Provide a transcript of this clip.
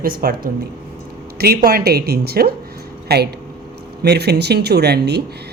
Rupees పడుతుంది. 3.8 inch height. మీరు finishing చూడండి.